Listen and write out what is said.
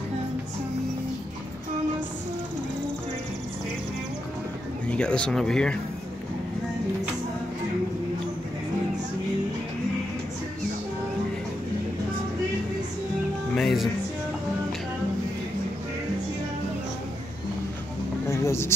And you got this one over here. Amazing. And goes.